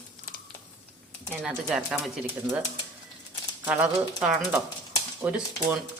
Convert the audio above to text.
അതിനകത്ത് ചേർക്കാൻ വെച്ചിരിക്കുന്നത്. കളറ് കാണണ്ടോ? ഒരു സ്പൂൺ.